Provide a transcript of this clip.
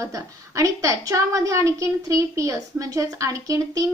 आणि त्याच्यामध्ये आणखीन 3 PS म्हणजेच आणखीन 3.